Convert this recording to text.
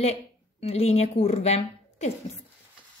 Le linee curve che